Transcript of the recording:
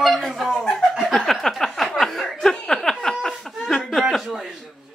Years old. Or 13. Congratulations.